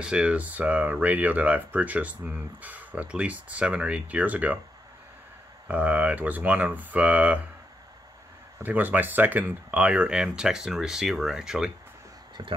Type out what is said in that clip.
This is a radio that I've purchased at least 7 or 8 years ago. It was one of, I think it was my second higher end Tecsun receiver, actually. So kind